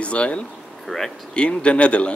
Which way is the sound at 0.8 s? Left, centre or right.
Centre.